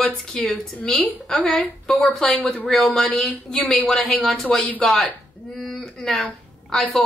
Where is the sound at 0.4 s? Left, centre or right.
Left.